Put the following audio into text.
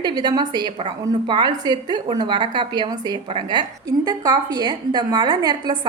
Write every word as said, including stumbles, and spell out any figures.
விதமாக செய்ய போகிறோம். ஒன்று பால் சேர்த்து, ஒன்று வர காப்பியாகவும் செய்ய போகிறோங்க. இந்த காஃபியை இந்த மழை நேரத்தில்.